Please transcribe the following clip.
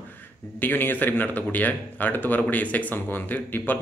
டியூனிஎஸ்ஆர்பி நடத்தக்கூடிய அடுத்து வரக்கூடிய எஸ் எக்ஸாமுக்கு வந்து டிபார்ட்மெண்ட்.